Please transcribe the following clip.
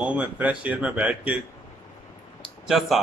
में fresh air में बैठ के चस।